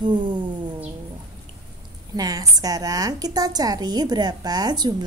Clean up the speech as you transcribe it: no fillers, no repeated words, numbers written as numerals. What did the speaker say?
Nah, sekarang kita cari berapa jumlah.